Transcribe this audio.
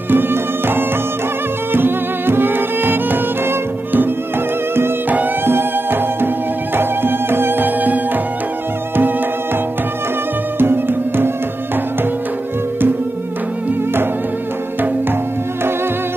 (no speech)